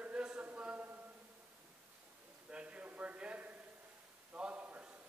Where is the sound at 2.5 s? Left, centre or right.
Centre.